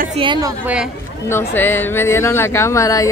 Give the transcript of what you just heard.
Haciendo, pues. No sé, me dieron la cámara y